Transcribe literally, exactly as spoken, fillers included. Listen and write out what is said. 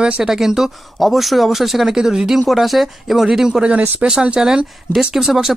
সেটা কিন্তু অবশ্যই অবশ্যই সেখানে কিন্তু রিডিম কোড আছে এবং রিডিম কোডের জন্য special channel description বক্সে।